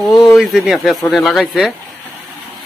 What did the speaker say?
ওই যে নিয়ে পেছনে লাগাইছে।